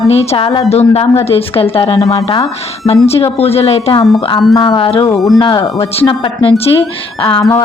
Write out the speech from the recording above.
చాలా ధూమ్ధామ్గా తీసుకెళ్తారనమాట. మంచిగా పూజలు అయితే అమ్మవారు వచ్చినప్పటి నుంచి అమ్మవారు.